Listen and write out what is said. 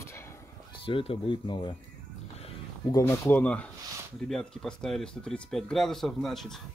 Все это будет новое. Угол наклона ребятки поставили 135 градусов, значит.